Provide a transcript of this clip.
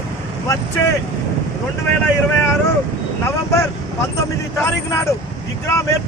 వచ్చే 2026 నవంబర్ 19 తారీఖు నాడు విగ్రహం.